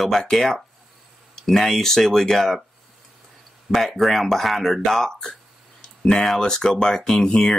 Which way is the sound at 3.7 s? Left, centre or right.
Centre.